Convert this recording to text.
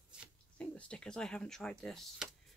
I think the stickers, I haven't tried this.